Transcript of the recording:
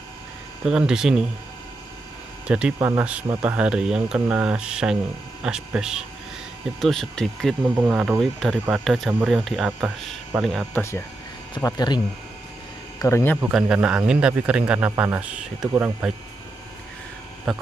Itu kan di sini. Jadi panas matahari yang kena seng asbes itu sedikit mempengaruhi daripada jamur yang di atas, paling atas ya, cepat kering. Keringnya bukan karena angin, tapi kering karena panas. Itu kurang baik.